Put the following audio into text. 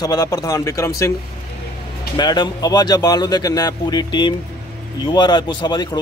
सभा दा प्रधान विक्रम सिंह, मैडम अभा जम्वाल हुंदे कन्नै पूरी टीम युवा राजपूत सभा दी।